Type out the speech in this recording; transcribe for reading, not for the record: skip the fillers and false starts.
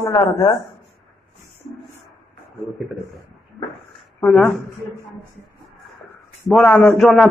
Mana bolani jonlan.